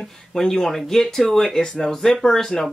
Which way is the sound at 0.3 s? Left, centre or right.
Centre.